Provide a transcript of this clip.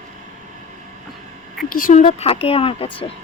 কি সুন্দর থাকে আমার কাছে।